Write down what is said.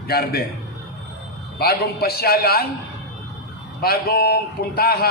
Garden. Bagong pasyalan, bagong puntahan.